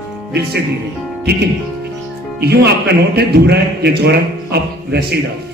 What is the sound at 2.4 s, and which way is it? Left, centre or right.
A man's voice, right.